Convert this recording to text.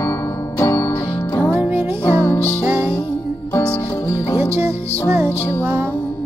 No one really understands when you get just what you want.